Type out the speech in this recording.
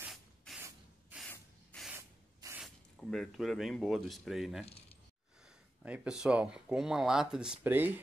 Cobertura bem boa do spray, né? Aí, pessoal, com uma lata de spray.